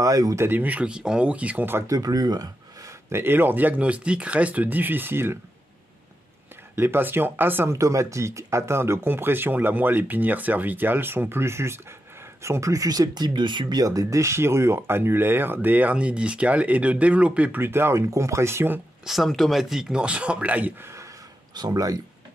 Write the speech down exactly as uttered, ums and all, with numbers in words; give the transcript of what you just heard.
Où tu as des muscles qui, en haut qui se contractent plus. Et leur diagnostic reste difficile. Les patients asymptomatiques atteints de compression de la moelle épinière cervicale sont plus, sus- sont plus susceptibles de subir des déchirures annulaires, des hernies discales et de développer plus tard une compression symptomatique. Non, sans blague. Sans blague.